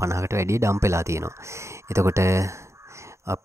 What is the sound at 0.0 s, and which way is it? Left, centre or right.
Speech, right.